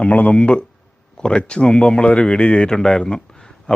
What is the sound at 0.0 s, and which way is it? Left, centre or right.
Speech, left.